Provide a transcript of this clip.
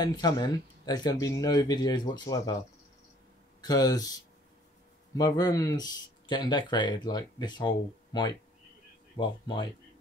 Coming, there's going to be no videos whatsoever. Because my room's getting decorated, like this whole, my